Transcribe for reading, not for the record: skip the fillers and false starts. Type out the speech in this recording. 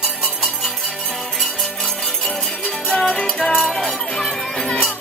Feliz Navidad.